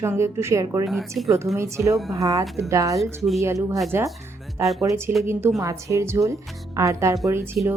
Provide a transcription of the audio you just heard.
সঙ্গে একটু শেয়ার করে নিচ্ছি। প্রথমেই ছিল ভাত, ডাল, ঝুরি আলু ভাজা, তারপরে ছিল কিন্তু মাছের ঝোল, আর তারপরেই ছিল